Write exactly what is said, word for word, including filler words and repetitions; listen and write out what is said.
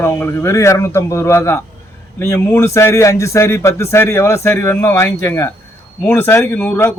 உங்களுக்கு வெறும் இரநூத்தம்பது ரூபா தான். நீங்கள் மூணு சாரி, அஞ்சு சாரி, பத்து சாரி, எவ்வளோ சாரி வேணுமோ வாங்கிக்கோங்க. மூணு சாரிக்கு நூறுரூவா.